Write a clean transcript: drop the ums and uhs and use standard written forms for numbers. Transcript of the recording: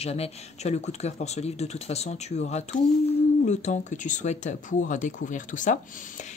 Jamais tu as le coup de cœur pour ce livre, de toute façon, tu auras tout le temps que tu souhaites pour découvrir tout ça.